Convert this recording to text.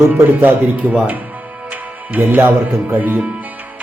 ഉൾപ്പെടുത്താതിരിക്കുവാൻ എല്ലാവർക്കും കഴിയും.